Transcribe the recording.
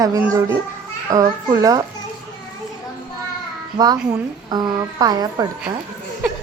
नवीन जोडी फुलं वाहून पाया पडतात.